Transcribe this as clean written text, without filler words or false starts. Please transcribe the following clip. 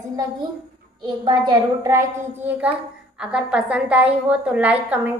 लगी एक बार ज़रूर ट्राई कीजिएगा। अगर पसंद आई हो तो लाइक कमेंट।